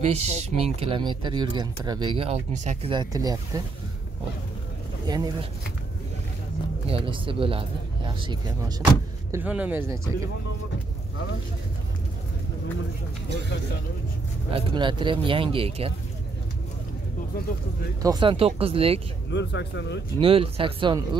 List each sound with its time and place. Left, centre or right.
0.0 s speech: right
5.0 s speech: centre
6.9 s speech: right
14.5 s speech: centre
18.0 s speech: centre
19.3 s speech: left
20.2 s speech: right